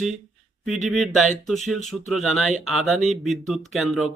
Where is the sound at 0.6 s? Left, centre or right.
Centre.